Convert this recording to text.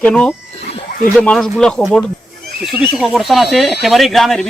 কেন এই যে মানুষগুলো কবর, কিছু কিছু কবরস্থান আছে একেবারে গ্রামের।